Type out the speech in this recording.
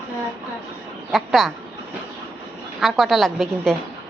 একটা। আর কটা লাগবে কিনতে?